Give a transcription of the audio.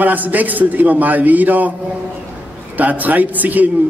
Das wechselt immer mal wieder. Da treibt sich im